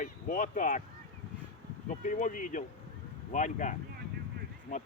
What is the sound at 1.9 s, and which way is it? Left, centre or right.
Speech, left.